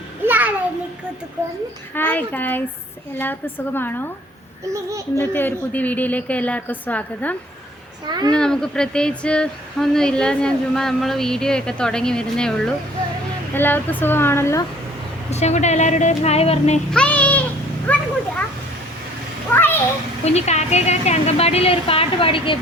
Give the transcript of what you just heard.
Hi guys, എല്ലാവർക്കും സുഖമാണോ? ഇന്നത്തെ ഒരു പുതിയ വീഡിയോയിലേക്ക് എല്ലാവർക്കും സ്വാഗതം. ഇന്ന് നമുക്ക് പ്രത്യേകിച്ച് ഒന്നുമില്ല, ഞാൻ ചുമ്മാ നമ്മൾ വീഡിയോ ഒക്കെ തുടങ്ങി വരുന്നേ ഉള്ളൂ. എല്ലാവർക്കും സുഖമാണല്ലോ? ഇഷൻകുട്ട എല്ലാവരോടും ഒരു ഹായ് പറഞ്ഞേ. കുഞ്ഞി കാക്കേ കാക്കേ അങ്കമ്പാടിയിലെ ഒരു പാട്ട് പാടിക്കേ.